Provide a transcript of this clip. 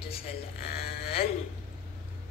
الآن.